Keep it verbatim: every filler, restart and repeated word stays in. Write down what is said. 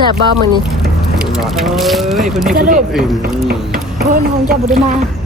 ซ่บบ่มื้อนี้ เอ้ยคนนี้คนนี้ เพิ่นคงจะบ่ได้มา